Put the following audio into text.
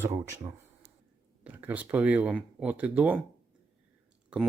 Зручно. Так, розповів вам от і до. Кому